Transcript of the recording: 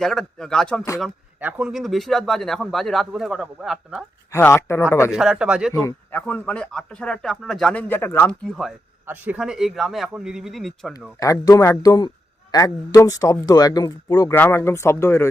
জায়গাটা গা ছমছমে, কারণ এখন কিন্তু বেশি রাত বাজে না, এখন বাজে রাত কোথায় কটা বাজে? 8টা না? হ্যাঁ, 8টা 9টা বাজে। 8টা 8:30 বাজে। তো এখন মানে 8টা 8:30 আপনারা জানেন যে একটা গ্রাম কি হয়, আর সেখানে এই গ্রামে এখন নিরিবিলি নিচ্ছন্ন, একদম একদম একদম স্তব্ধ, একদম পুরো গ্রাম একদম স্তব্ধ হয়ে রয়েছে।